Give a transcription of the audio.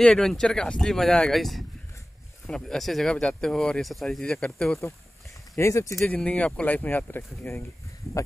ये एडवेंचर का असली मज़ा है गाइस। आप ऐसे जगह पर जाते हो और ये सब सारी चीज़ें करते हो तो यही सब चीज़ें ज़िंदगी में आपको लाइफ में याद रखनी आएंगी।